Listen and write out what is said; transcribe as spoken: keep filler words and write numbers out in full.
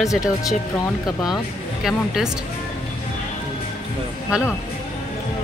যেটা হচ্ছে প্রন কাবাব। কেমন টেস্ট? ভালো।